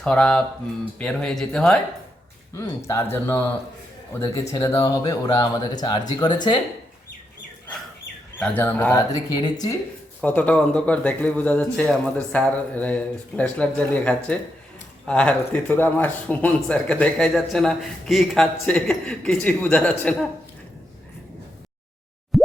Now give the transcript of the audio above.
ছড়া পের হয়ে যেতে হয়। তার জন্য ওদেরকে ছেড়ে দেওয়া হবে। ওরা আমাদের কাছে আর্জি করেছে, তার জন্য আমরা তাড়াতাড়ি খেয়ে নিচ্ছি। কতটা অন্ধকার দেখলেই বোঝা যাচ্ছে, আমাদের sir flash light জ্বালিয়ে খাচ্ছে, আর তিথুরাম আর সুমন স্যারকে দেখাই যাচ্ছে না কি খাচ্ছে, কিছুই বোঝা যাচ্ছে না।